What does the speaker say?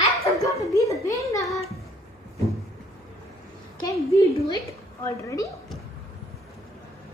I'm going to be the winner. Can we do it already?